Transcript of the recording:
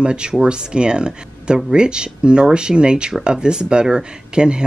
Mature skin. The rich, nourishing nature of this butter can help.